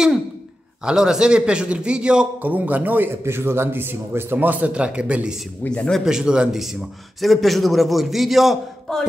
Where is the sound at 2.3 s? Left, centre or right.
Right.